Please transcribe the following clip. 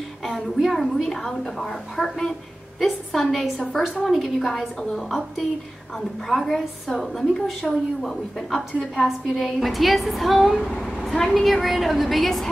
And we are moving out of our apartment this Sunday. So first I want to give you guys a little update on the progress. So let me go show you what we've been up to the past few days. Matthias is home. Time to get rid of the biggest